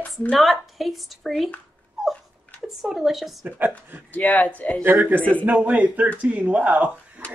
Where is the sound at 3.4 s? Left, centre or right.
Right.